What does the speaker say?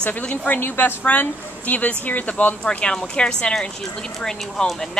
So if you're looking for a new best friend, Diva is here at the Baldwin Park Animal Care Center, and she's looking for a new home. And